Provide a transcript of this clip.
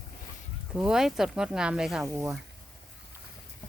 สวยสดงดงามเลยค่ะวัว